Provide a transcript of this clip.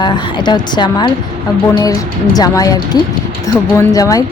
এটা হচ্ছে আমার বোনের জামাই আর কি, তো বোন জামাই।